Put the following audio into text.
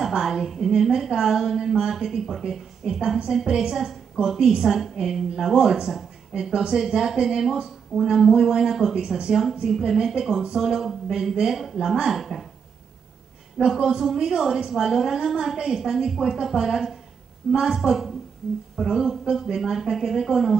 Vale en el mercado, en el marketing, porque estas empresas cotizan en la bolsa. Entonces ya tenemos una muy buena cotización simplemente con solo vender la marca. Los consumidores valoran la marca y están dispuestos a pagar más por productos de marca que reconocen.